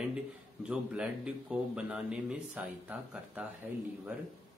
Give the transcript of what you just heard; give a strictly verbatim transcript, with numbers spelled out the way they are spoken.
जो ब्लड को बनाने में सहायता करता है लीवर।